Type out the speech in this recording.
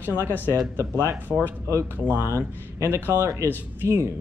Like I said, the Black Forest Oak line, and the color is Fume.